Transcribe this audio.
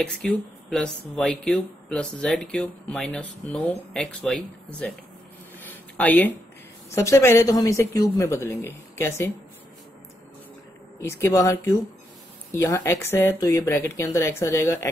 X cube plus y cube plus z cube minus 9xyz। आइए सबसे पहले तो हम इसे क्यूब में बदलेंगे। कैसे? इसके बाहर क्यूब, यहाँ x है तो ये ब्रैकेट के अंदर x आ जाएगा,